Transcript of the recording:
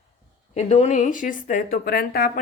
हे दोन्ही शिजतंय तोपर्यंत आपण.